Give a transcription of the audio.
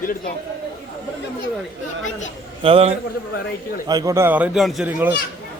ഏതാണ്? ആയിക്കോട്ടെ, വെറൈറ്റി കാണിച്ചു നിങ്ങൾ.